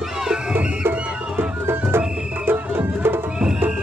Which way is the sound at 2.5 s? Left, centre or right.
Right.